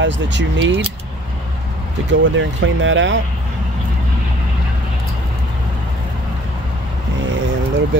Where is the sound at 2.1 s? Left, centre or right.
Right.